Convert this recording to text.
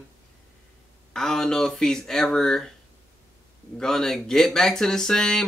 I don't know if he's ever gonna get back to the same.